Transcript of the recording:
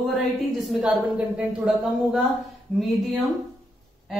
Variety जिसमें carbon content थोड़ा कम होगा, मीडियम।